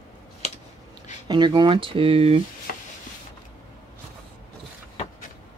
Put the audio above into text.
And you're going to